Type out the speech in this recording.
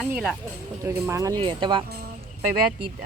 นี่แหละ โจจะมางานนี่แหละ แต่ว่าไปแวะติด